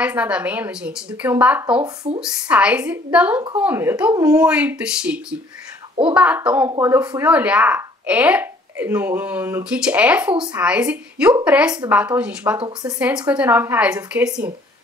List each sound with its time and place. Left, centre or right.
0.0 s speech: centre
12.5 s speech: centre